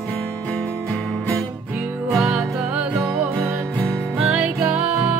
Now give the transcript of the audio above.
You are the Lord, my God.